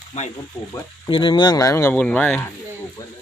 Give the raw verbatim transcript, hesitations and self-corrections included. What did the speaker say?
ไม่ผมปลูกเบิด อยู่ในเมืองหลายมันก็วุ่นวาย ปลูกเบิดเลย